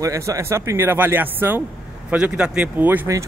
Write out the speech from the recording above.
É só a primeira avaliação, fazer o que dá tempo hoje pra gente.